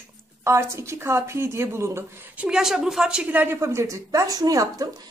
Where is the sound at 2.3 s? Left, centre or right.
Centre.